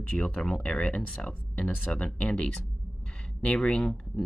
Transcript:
Geothermal area in the southern Andes. Neighboring